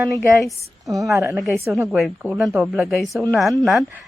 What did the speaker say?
Ni guys, ang ara na guys, so nag-wave ko lang to bla guys. So nan.